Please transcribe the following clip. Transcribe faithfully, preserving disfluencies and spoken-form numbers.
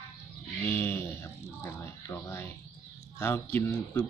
นี่ครับมันเป็นไรลอกง่าย ถ้าเรากินปึ๊บ